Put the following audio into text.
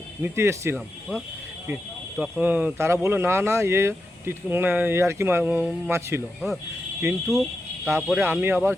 নিতে এসেছিলাম। হ্যাঁ, তখন তারা বললো না না, এ মানে এ আর কি মারছিল। হ্যাঁ, কিন্তু তারপরে আমি আবার।